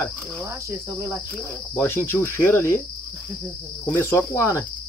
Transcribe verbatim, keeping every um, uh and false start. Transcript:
Eu acho, eles são meio latinos, né? Bora sentir o cheiro ali. Começou a coar, né?